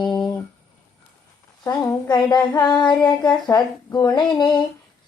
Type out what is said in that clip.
സങ്കടഹാരക സദ്ഗുണനെ.